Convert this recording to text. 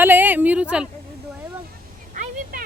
चल ए मीरू, चल. डोळे बघ. आई, मी.